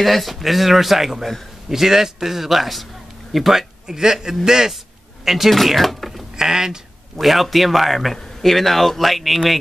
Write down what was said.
This is a recycle bin. You see this? This is glass. You put this into here, and we help the environment. Even though lightning may